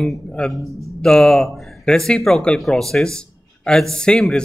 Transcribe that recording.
The reciprocal crosses as same.